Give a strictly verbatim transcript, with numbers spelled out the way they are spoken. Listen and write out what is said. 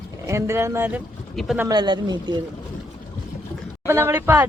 എന്തിനായിരുന്നാലും ഇപ്പൊ നമ്മളെല്ലാരും മീറ്റ് ചെയ്തു. അപ്പൊ നമ്മളിപ്പോ.